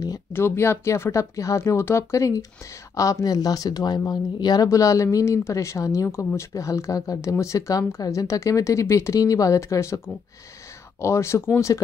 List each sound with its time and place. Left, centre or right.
0.3 s speech: left
4.6 s speech: left